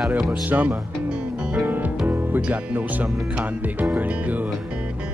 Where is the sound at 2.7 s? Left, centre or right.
Right.